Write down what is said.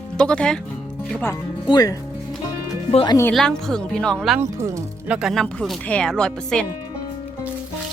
똑같아? 이거 봐. 꿀. เบิ่งอันนี้รังผึ้งพี่น้องรังผึ้งแล้วก็น้ำผึ้งแท้100%